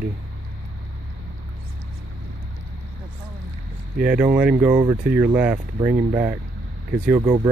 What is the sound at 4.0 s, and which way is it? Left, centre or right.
Speech, centre.